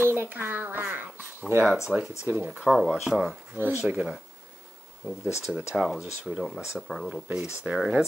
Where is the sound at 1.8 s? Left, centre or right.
Centre.